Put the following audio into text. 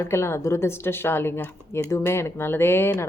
வாழ்க்கையில் நான் துரதிருஷ்டசாலிங்க, எதுவுமே எனக்கு நல்லதே.